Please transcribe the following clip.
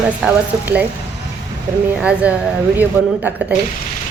थोडासा आवाज सुटला आहे, तर मी आज व्हिडिओ बनवून टाकत आहे.